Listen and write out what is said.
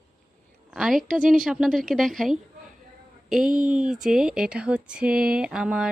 আরেকটা জিনিস আপনাদেরকে দেখাই, এই যে এটা হচ্ছে আমার।